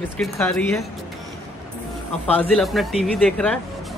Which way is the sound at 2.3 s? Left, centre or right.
Centre.